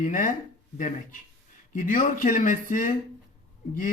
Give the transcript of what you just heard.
Demek. Gidiyor kelimesi.